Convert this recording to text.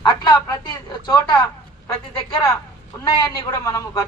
అట్లా ప్రతి చోట ప్రతి దగ్గర ఉన్నాయన్నీ కూడా మనము.